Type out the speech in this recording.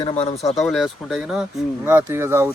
మనం సతవులు వేసుకుంటే గిన ఇంకా తీగ సాగు.